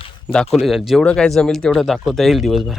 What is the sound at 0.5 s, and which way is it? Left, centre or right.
Speech, centre.